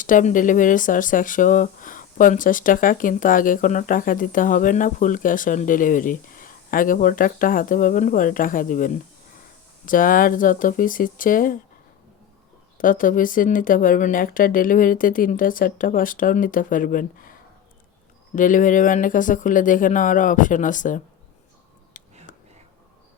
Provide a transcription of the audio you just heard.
Time delivery charge 150 টাকা, কিন্তু আগে কোনো টাকা দিতে হবে না, full cash on delivery. আগে প্রোডাক্টটা হাতে পাবেন, পরে টাকা দিবেন। যার যত পিস ইচ্ছে তত পিসই নিতে পারবেন। একটা ডেলিভারিতে তিনটা, চারটা, পাঁচটাও নিতে পারবেন। ডেলিভারি ম্যানের কাছে খুলে দেখে নেওয়ারও অপশন আছে।